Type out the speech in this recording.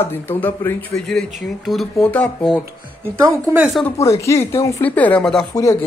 Então dá pra gente ver direitinho tudo ponto a ponto. Então, começando por aqui, tem um fliperama da Fúria.